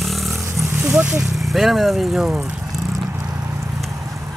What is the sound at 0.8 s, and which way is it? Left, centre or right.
Vehicle, centre.